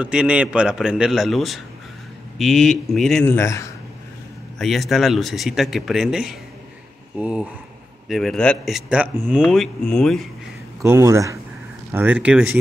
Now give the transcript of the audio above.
Tiene para prender la luz. Y mírenla, ahí está la lucecita que prende. De verdad está muy, muy cómoda. A ver qué vecino.